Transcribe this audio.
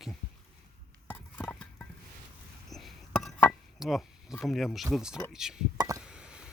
O, zapomniałem, muszę to dostroić.